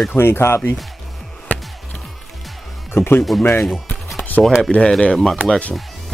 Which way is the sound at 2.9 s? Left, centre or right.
Left.